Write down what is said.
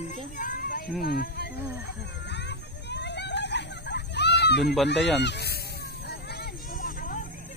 Doon banda yan.